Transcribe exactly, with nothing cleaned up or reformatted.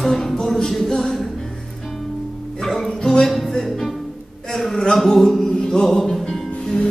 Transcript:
Por llegar, era un duende errabundo.